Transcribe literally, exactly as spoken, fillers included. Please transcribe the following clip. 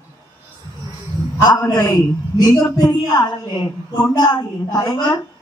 அவர்களை மிகப்பெரிய அளவிலே கொண்டாடிய தலைவர்.